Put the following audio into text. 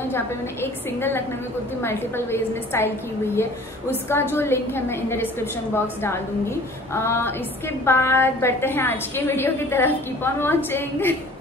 जहाँ पे मैंने एक single Lucknowi kurti multiple ways में स्टाइल की हुई है, उसका जो लिंक है मैं in the description box डाल दूंगी। इसके बाद बढ़ते हैं आज के वीडियो की तरफ। Keep on watching.